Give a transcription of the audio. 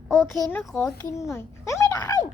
โอเคนะขอกินหน่อยเฮ้ยไม่ได้